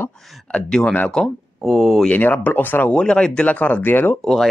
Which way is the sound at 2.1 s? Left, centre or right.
Left.